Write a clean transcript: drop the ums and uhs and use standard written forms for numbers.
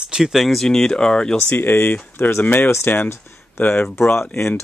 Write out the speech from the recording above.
Two things you need are, you'll see there's a Mayo stand that I've brought into